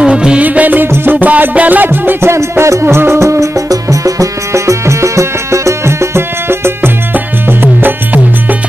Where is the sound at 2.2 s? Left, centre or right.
Right.